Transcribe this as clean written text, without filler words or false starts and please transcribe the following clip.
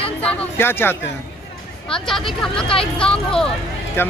क्या चाहते हैं? हम चाहते हैं कि हम लोग का एग्जाम हो। क्या?